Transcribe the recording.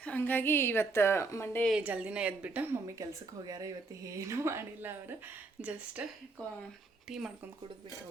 ಹಂಗಾಗಿ ಇವತ್ತು ಮಂಡೇ ಜಲ್ದಿನೇ ಎದ್ಬಿಟ್ಟು ಮಮ್ಮಿ ಕೆಲ್ಸಕ್ಕೆ ಹೋಗ್ಯಾರ. ಇವತ್ತು ಏನೂ ಮಾಡಿಲ್ಲ ಅವರು, ಜಸ್ಟ್ ಟೀ ಮಾಡ್ಕೊಂಡು ಕುಡಿದ್ಬಿಟ್ಟು.